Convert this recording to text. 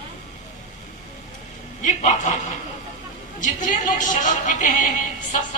एक बात है, जितने लोग शराब पीते हैं सब।